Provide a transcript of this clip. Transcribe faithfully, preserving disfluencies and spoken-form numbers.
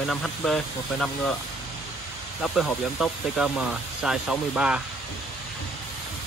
năm hát pê, một phẩy năm ngựa, lắp với hộp giảm tốc tê ca em size sáu mươi ba.